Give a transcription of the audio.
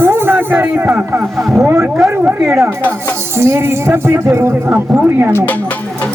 توں نہ کریں تاں ہور کرو کیہڑا، میری سبھے ضرورتاں پوریاں نوں۔